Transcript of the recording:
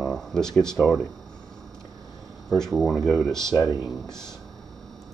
Let's get started. First, we want to go to settings.